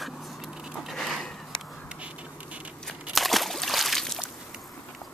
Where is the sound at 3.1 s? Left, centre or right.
Centre.